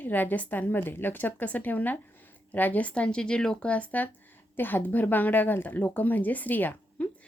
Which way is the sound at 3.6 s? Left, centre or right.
Left.